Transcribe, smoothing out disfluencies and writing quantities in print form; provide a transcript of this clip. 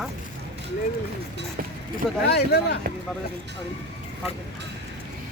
లేదు.